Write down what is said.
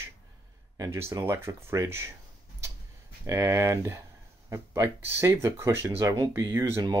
And just an electric fridge. And I saved the cushions. I won't be using